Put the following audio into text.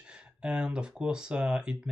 And of course, it